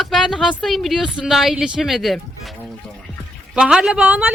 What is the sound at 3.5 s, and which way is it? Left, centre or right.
Speech, centre.